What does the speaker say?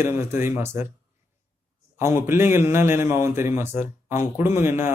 தெரியுமா சார்? அவங்க பிள்ளைங்கள் என்ன நிலைமை ஆகும் தெரியுமா சார்? அவங்க குடும்பம் என்ன?